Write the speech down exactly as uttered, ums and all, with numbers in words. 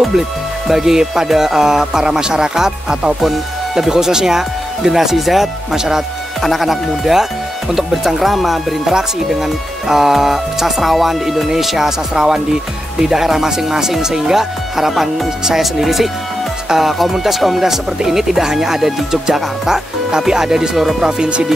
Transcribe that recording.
Publik bagi pada uh, para masyarakat ataupun lebih khususnya generasi Z, masyarakat anak-anak muda untuk bercengkrama, berinteraksi dengan uh, sastrawan di Indonesia, sastrawan di di daerah masing-masing, sehingga harapan saya sendiri sih uh, komunitas-komunitas seperti ini tidak hanya ada di Yogyakarta, tapi ada di seluruh provinsi di